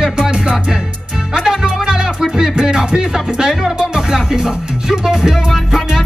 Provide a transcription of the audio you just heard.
Vybz Kartel. I don't know when I laugh with people, you know. Peace officer, you know the bumper clock thing. Shoot up your one from your.